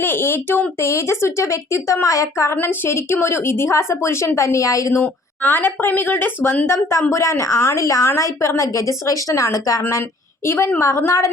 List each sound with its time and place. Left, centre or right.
0.0 s a woman's voice: left
5.0 s speech: left
7.1 s a woman's voice: left
10.4 s a woman's voice: left